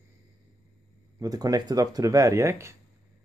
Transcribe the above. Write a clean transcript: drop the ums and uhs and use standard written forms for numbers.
With it connected up to the Variac.